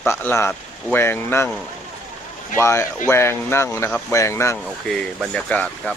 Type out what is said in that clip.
ตลาดแวงนั่ง แวงนั่งนะครับ แวงนั่งโอเค บรรยากาศครับ